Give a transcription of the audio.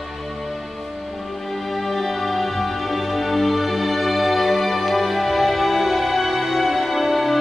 (no speech)